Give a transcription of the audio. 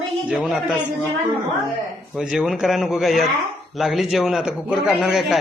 जेवण आताच. हो, जेवण करा नको का यात लागली जेवण. आता कुकर काढणार काय काय?